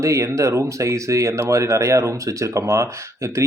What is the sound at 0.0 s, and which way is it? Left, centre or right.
Speech, right.